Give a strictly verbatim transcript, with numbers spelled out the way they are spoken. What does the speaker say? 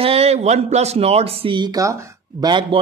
है one plus Nord C का back.